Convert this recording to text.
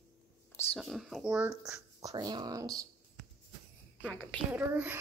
Some work crayons. My computer.